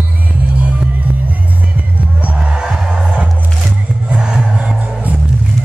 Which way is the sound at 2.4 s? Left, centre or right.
Centre.